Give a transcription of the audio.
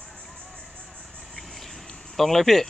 ตรงเลยพี่